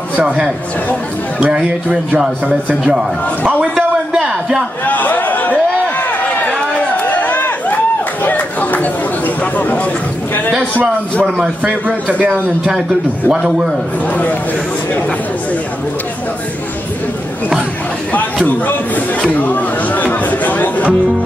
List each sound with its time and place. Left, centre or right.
1.4 s speech: centre
4.1 s a sound: centre
4.8 s a sound: left
8.2 s chatter: left
9.6 s speech: left
11.6 s a man's voice: right
18.1 s speech: left